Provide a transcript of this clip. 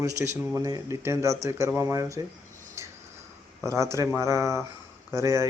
Police સ્ટેશનમાં મને detain રાત્રે કરવામાં આવ્યો છે. રાત્રે મારા ઘરે આવી.